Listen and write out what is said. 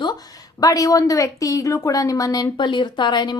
But ಈ ಒಂದು ವ್ಯಕ್ತಿ ಈಗಲೂ ಕೂಡ ನಿಮ್ಮ ನೆನಪಲ್ಲಿ ಇರ್ತಾರೆ. ನಿಮ್ಮ.